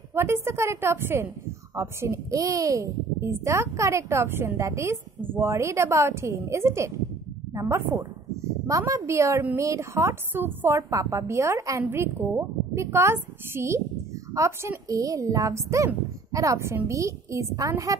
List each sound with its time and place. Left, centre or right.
0.1 s speech: right
1.8 s a woman's voice: right